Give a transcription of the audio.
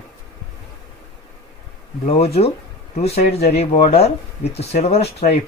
Blouse two side zari border with silver stripe.